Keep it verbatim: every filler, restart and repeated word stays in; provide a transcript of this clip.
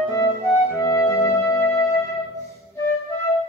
(no speech)